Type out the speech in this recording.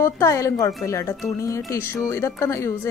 ക്ലോത്തായാലും കുഴപ്പമില്ല കേട്ടോ. തുണി, ടിഷ്യൂ ഇതൊക്കെ യൂസ്.